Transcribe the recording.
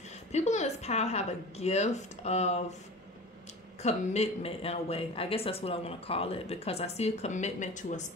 People in this pile have a gift of commitment in a way. I guess that's what I want to call it, because I see a commitment to a